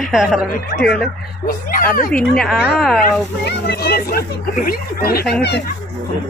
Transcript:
അറബിക്കുട്ടികള് അത് തിന്ന അങ്ങോട്ട്.